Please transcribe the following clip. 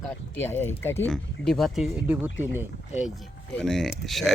কাটি এই কাটি ডিভাতি ডিভুতি নেই, এই যে মানে।